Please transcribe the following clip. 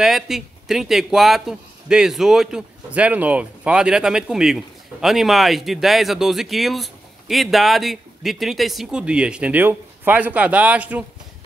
7 34 18 09. Fala diretamente comigo. Animais de 10 a 12 quilos, idade de 35 dias, entendeu? Faz o cadastro.